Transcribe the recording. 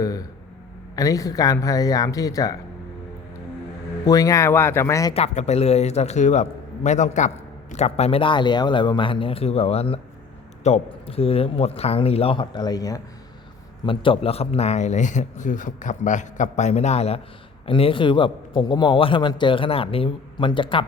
อันนี้คือการพยายามที่จะ พูดง่ายๆว่าจะไม่ให้กลับกันไปเลยจะคือแบบไม่ต้องกลับไปไม่ได้แล้วอะไรประมาณนี้คือแบบว่า จบคือหมดทางหนีรอดอะไรเงี้ย มันจบแล้วครับนายอะไรเงี้ยคือกลับไปไม่ได้แล้ว อันนี้คือแบบผมก็มองว่าถ้ามันเจอขนาดนี้มันจะกลับ